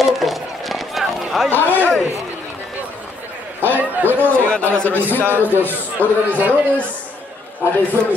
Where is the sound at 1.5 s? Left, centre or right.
Left.